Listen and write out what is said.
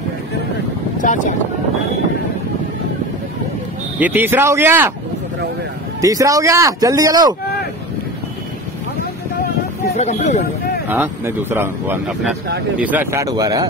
4-4। ये तीसरा हो गया, तीसरा हो गया, जल्दी चलो। तीसरा कंप्लीट हो गया। हाँ नहीं, दूसरा हुआ अपना, तीसरा स्टार्ट हुआ रहा।